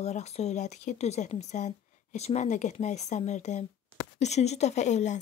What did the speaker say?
Olaraq söylədi ki, düz etmisən. Heç mən də getmək istəmirdim. Üçüncü dəfə evlənsən.